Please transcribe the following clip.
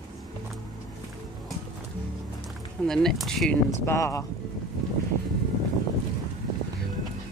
And the Neptune's Bar.